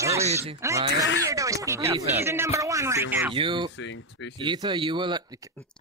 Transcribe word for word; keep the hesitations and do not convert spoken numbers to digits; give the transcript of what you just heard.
Luigi. Let the weirdo speak up. He's the number one right now. You, Ether, you will.